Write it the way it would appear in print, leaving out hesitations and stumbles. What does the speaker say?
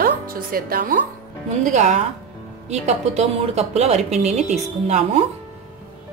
చూసేద్దాము. ముందుగా ఈ కప్పుతో 3 కప్పుల వరిపిండిని తీసుకుందాము.